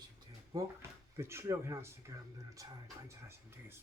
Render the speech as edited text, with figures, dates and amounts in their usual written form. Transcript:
되겠고, 그 출력해놨으니까 여러분들 잘 관찰하시면 되겠습니다.